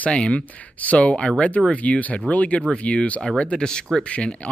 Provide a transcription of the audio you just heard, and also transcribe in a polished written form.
Same. So I read the reviews, had really good reviews. I read the description.